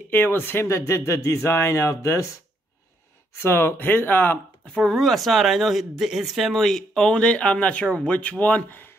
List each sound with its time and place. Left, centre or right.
0.1 s speech: left
3.4 s speech: left
4.7 s speech: centre; by 8.9 s left